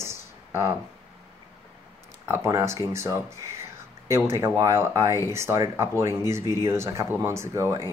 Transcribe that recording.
Upon asking, so it will take a while. I started uploading these videos a couple of months ago.